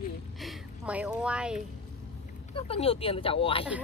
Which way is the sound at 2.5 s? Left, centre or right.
Centre.